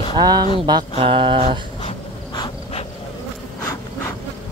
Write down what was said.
Ang baka.